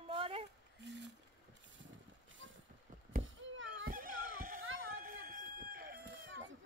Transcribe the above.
ماره.